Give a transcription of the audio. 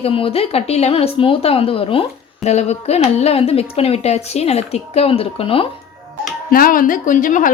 போது கட்டி இல்லாமல் நல்லா ஸ்மூத்தாக வந்து வரும். அந்த அளவுக்கு நல்லா வந்து மிக்ஸ் பண்ணி விட்டாச்சு. நல்லா திக்காக வந்துருக்கணும். நான் வந்து கொஞ்சமாக.